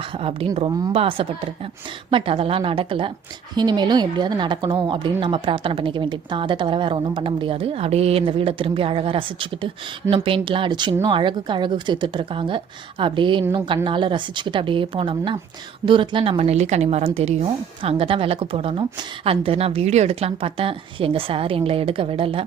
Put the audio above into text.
அப்படின்னு ரொம்ப ஆசைப்பட்டிருக்கேன். பட் அதெல்லாம் நடக்கலை. இனிமேலும் எப்படியாவது நடக்கணும் அப்படின்னு நம்ம பிரார்த்தனை பண்ணிக்க வேண்டியது தான். அதை தவிர வேறு ஒன்றும் பண்ண முடியாது. அப்படியே இந்த வீடை திரும்பி அழகாக ரசிச்சுக்கிட்டு, இன்னும் பெயிண்ட்லாம் அடித்து இன்னும் அழகுக்கு அழகு சேர்த்துட்ருக்காங்க. அப்படியே இன்னும் கண்ணால் ரசிச்சுக்கிட்டு அப்படியே போனோம்னா தூரத்தில் நம்ம நெல்லிக்கனி மரம் தெரியும். அங்கே தான் விளக்கு போடணும். அந்த நான் வீடியோ எடுக்கலான்னு பார்த்தேன். எங்கள் சார் எங்களை எடுக்க விடலை.